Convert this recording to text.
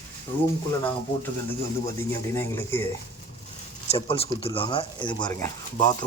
ரூம்குள்ளே நாங்கள் போட்டிருக்கிறதுக்கு வந்து பார்த்திங்க அப்படின்னா எங்களுக்கு செப்பல்ஸ் கொடுத்துருக்காங்க. இது பாருங்கள், பாத்ரூம்.